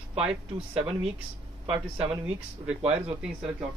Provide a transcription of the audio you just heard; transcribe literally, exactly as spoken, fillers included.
Five to seven weeks five to seven weeks requires होते हैं इस तरह के।